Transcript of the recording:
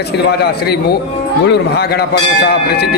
ಪ್ರಸಿದ್ಧವಾದ ಶ್ರೀ ಮೂಳೂರು ಮಹಾಗಣಪನು ಸಹ ಪ್ರಸಿದ್ಧಿ.